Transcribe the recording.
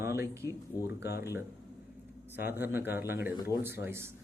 நாளைக்கு ஒரு காரில், சாதாரண கார்லாம் கிடையாது, ரோல்ஸ் ராய்ஸ்.